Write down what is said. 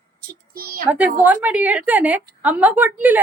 ಮತ್ತೆ ಫೋನ್ ಮಾಡಿ ಹೇಳ್ತಾನೆ, ಅಮ್ಮ ಕೊಡ್ಲಿಲ್ಲ.